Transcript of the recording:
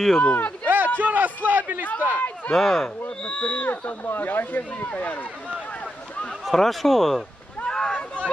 Еду. Чё расслабились-то? Да. Я вообще не. Хорошо.